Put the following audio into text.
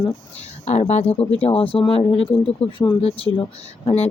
আর বাঁধাকপিটা অসময়ের হলে কিন্তু খুব সুন্দর ছিল, মানে।